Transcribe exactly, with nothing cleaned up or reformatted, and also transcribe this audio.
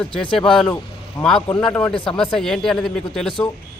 చేసే బదులు మాకున్నటువంటి సమస్య ఏంటి అనేది మీకు తెలుసు.